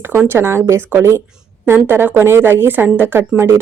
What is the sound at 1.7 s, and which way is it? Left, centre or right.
Speech, right.